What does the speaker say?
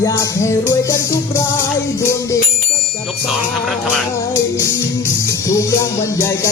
อยากให้รวยกันทุกรายดวงดีก็จะ ยกสองครับรัฐบาล ถูกรางวัลใหญ่กัน